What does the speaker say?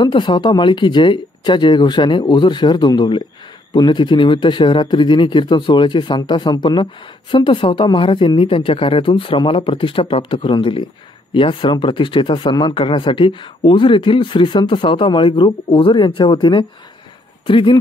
संत सावता माळी की जयच्या जयघोषाने ओझर शहर दुमदुमले. पुण्यतिथीनिमित्त शहरात त्रिदिनी कीर्तन सोहळ्याची सांगता संपन्न. संत सावता महाराज यांनी त्यांच्या कार्यातून श्रमाला प्रतिष्ठा प्राप्त करून दिली. या श्रम प्रतिष्ठेचा सन्मान करण्यासाठी ओझर येथील श्री संत सावता माळी ग्रुप ओझर यांच्या वतीने त्रिदिन.